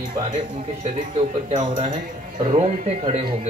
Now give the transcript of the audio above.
पा रहे, उनके शरीर के ऊपर क्या हो रहा है, रोंगटे खड़े हो गए।